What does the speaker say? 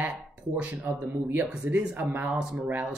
portion of the movie up, because it is a Miles Morales.